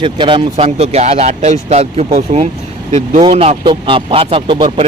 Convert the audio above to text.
शेतकऱ्यांना सांगतो की आज 28 तारखेपासून ते 5 ऑक्टोबरपर्यंत.